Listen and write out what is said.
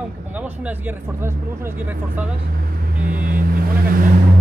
Aunque pongamos unas guías reforzadas, ponemos unas guías reforzadas de buena calidad.